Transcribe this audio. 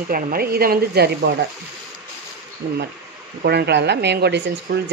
மாதிரி. இதை வந்து ஜரி பார்டர் இந்த மாதிரி கோல்டன் கலரில் mango designs full.